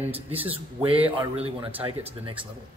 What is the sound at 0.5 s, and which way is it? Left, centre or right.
Speech, right.